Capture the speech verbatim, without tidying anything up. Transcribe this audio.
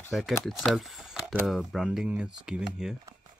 Packet itself, the branding is given here.